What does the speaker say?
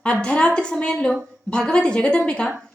అర్ధరాత్రి సమయంలో భగవతి జగదంబిక.